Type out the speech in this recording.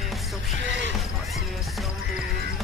It's okay if my tears don't bleed.